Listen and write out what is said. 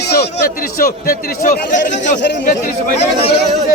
3300, 3300, 3300, 3300।